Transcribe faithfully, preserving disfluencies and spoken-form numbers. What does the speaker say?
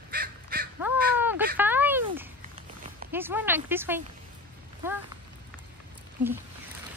Oh, good find! There's one like this way. Oh. Okay.